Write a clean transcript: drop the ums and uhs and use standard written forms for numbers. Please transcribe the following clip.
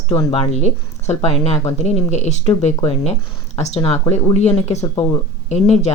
ಒಂದು ಬಾಣಲಿ ಸ್ವಲ್ಪ ಎಣ್ಣೆ ಹಾಕೊತೀನಿ. ನಿಮಗೆ ಎಷ್ಟು ಬೇಕು ಎಣ್ಣೆ ಅಷ್ಟನ್ನು ಹಾಕೊಳ್ಳಿ. ಹುಳಿ ಅನ್ನಕ್ಕೆ ಸ್ವಲ್ಪ ಎಣ್ಣೆ.